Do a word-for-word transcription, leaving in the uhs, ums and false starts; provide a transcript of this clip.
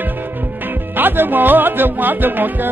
Adéwọ̀n adéwọ̀n adéwọ̀n kẹ́.